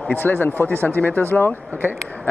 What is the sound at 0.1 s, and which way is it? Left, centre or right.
Speech, left.